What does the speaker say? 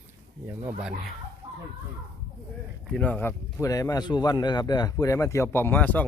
อย่างนอกบ้านนี่ พี่น้องครับผู้ใดมาสู้วันเด้อครับเด้อผู้ใดมาเที่ยวป้อมฮวาซ่อง